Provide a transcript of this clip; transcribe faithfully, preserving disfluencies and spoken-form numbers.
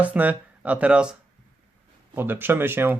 Jasne, a teraz podeprzemy się.